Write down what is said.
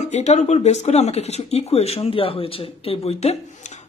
এটার উপর বেস করে আমাকে কিছু ইকুয়েশন দেওয়া হয়েছে এই বইতে।